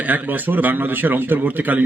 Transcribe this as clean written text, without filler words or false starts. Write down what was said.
এক বছর বাংলাদেশের অন্তর্বর্তীকালীন।